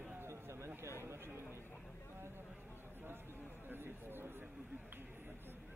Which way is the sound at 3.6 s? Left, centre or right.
Right.